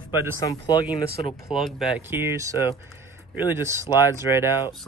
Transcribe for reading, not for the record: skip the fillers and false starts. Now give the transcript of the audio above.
By just unplugging this little plug back here, so it really just slides right out. So